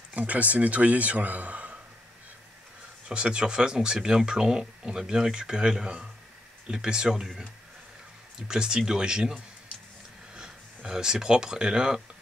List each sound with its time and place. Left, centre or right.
0.1 s speech: right
3.1 s speech: centre
8.4 s speech: centre
10.8 s speech: centre